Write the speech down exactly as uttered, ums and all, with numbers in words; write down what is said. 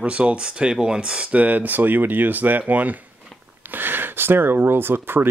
Results table instead, so you would use that one. Scenario rules look pretty